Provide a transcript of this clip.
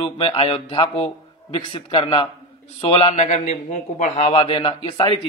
रूप में अयोध्या को विकसित करना, 16 नगर निगमों को बढ़ावा देना, ये सारी चीजें।